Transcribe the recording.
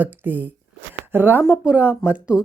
ಭಕ್ತಿ. ರಾಮಪುರ ಮತ್ತು.